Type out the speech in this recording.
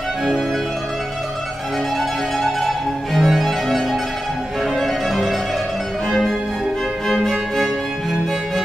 (no speech)